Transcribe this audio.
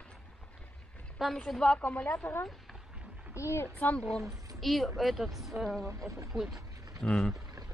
Там еще два аккумулятора и сам дрон. И этот пульт.